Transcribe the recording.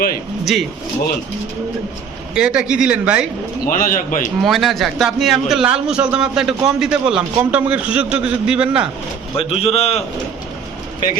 ভাই। জি। বলেন। এটা কি দিলেন ভাই? ময়না যাক ভাই। ময়না যাক। তো আপনি, আমি তো লাল মুসলদম আপনার একটু কম দিতে বললাম, কম টমের সুযোগ টুযোগ দিবেন না? ভাই, দুজোড়া।